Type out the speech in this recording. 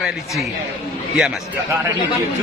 Religi. Iya, Mas.